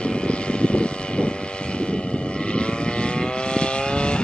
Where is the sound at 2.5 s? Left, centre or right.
Left.